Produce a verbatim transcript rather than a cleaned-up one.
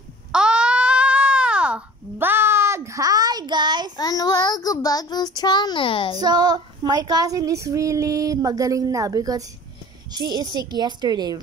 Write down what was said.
Oh! Bag! Hi guys! And welcome back to the channel. So, my cousin is really magaling na because she is sick yesterday.